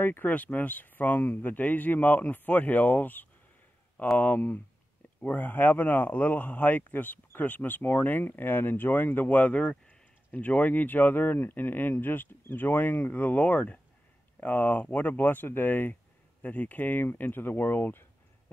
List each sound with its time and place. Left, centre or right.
0.0 s speech: left